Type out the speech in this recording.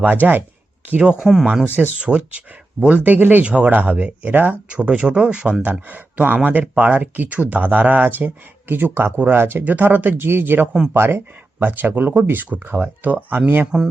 যায় কীরকম মানুষের সোচ, বলতে গেলেই ঝগড়া হবে। এরা ছোট ছোট সন্তান। তো আমাদের পাড়ার কিছু দাদারা আছে, কিছু কাকুরা আছে, যথাযথ যে যেরকম পারে বাচ্চাগুলোকে বিস্কুট খাওয়ায়। তো আমি এখন।